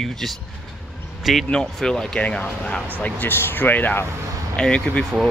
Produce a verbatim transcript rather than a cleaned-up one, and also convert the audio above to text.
You just did not feel like getting out of the house, like just straight out. And it could be for